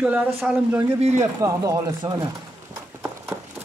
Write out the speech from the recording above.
Ukalari Salimjonga beryapman, xudo xolasa mana.